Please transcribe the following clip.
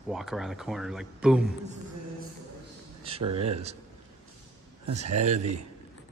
Walk around the corner like boom. It sure is. That's heavy.